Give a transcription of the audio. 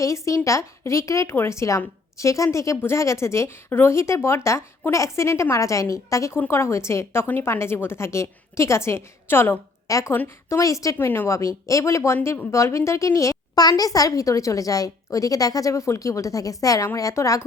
এই সিনটা রিক্রিয়েট করেছিলাম, সেখান থেকে বোঝা গেছে যে রোহিতের বর্দা কোনো অ্যাক্সিডেন্টে মারা যায়নি, তাকে খুন করা হয়েছে। তখনই পান্ডাজি বলতে থাকে, ঠিক আছে চলো এখন তোমার স্টেটমেন্ট নেবো আমি। এই বলে বলবিন্দরকে নিয়ে পান্ডে স্যার ভিতরে চলে যায়। ওইদিকে দেখা যাবে ফুলকি বলতে থাকে, স্যার আমার এত রাগ।